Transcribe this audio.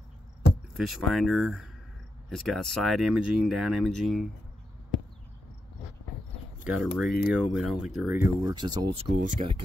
Fish finder. It's got side imaging, down imaging. It's got a radio, but I don't think the radio works. It's old school. It's got a